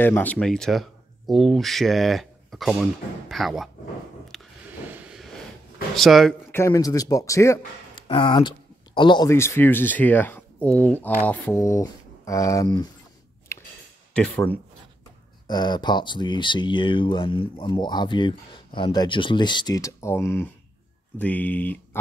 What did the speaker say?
Airmass meter all share a common power. So came into this box here, and a lot of these fuses here all are for different parts of the ECU and what have you, and they're just listed on the